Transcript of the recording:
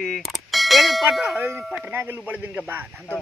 एक पटना गेलू बड़े दिन के बाद हम तो।